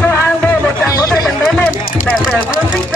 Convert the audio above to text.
Cho hai ông một tràng pháo tay thật lớn lên để cổ vũ khích.